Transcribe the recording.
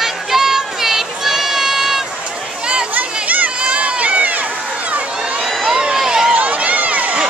Let's go, Big Blue! Let's go!